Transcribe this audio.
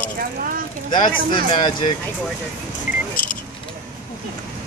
That's the magic. Hi, gorgeous.